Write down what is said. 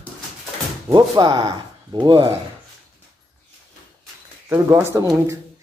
Opa! Boa! Então ele gosta muito.